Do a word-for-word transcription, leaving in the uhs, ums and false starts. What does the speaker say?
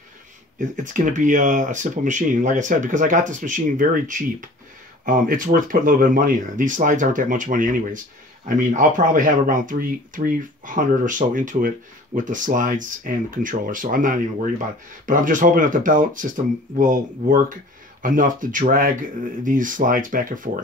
It, it's gonna be a, a simple machine. Like I said, because I got this machine very cheap, um, it's worth putting a little bit of money in it. These slides aren't that much money anyways. I mean, I'll probably have around three, three hundred or so into it with the slides and the controller, so I'm not even worried about it. But I'm just hoping that the belt system will work enough to drag these slides back and forth.